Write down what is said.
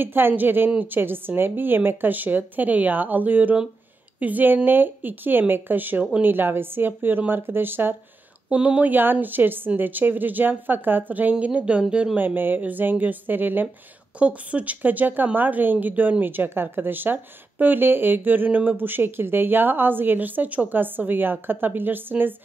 Bir tencerenin içerisine bir yemek kaşığı tereyağı alıyorum. Üzerine 2 yemek kaşığı un ilavesi yapıyorum arkadaşlar. Unumu yağın içerisinde çevireceğim fakat rengini döndürmemeye özen gösterelim. Kokusu çıkacak ama rengi dönmeyecek arkadaşlar. Böyle görünümü bu şekilde. Yağ az gelirse çok az sıvı yağ katabilirsiniz.